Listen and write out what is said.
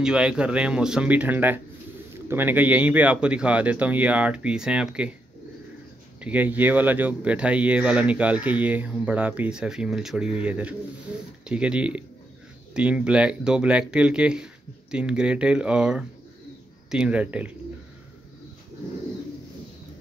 Enjoy कर रहे हैं, मौसम भी ठंडा है, तो मैंने कहा यहीं पे आपको दिखा देता हूँ। ये 8 पीस हैं आपके, ठीक है। ये वाला जो बैठा है ये वाला निकाल के, ये बड़ा पीस है, फीमेल छोड़ी हुई है इधर, ठीक है जी। 3 black, 2 black tell के, 3 ग्रे टेल और 3 रेड टेल।